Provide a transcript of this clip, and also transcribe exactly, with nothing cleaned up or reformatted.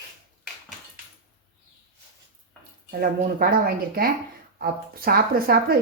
நல்லா மூணு காடை வாங்கியிருக்கேன். அப் சாப்பிட சாப்பிட.